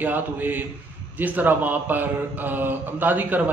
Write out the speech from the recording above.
हुए, जिस तरह वहाँ पर अमदादी।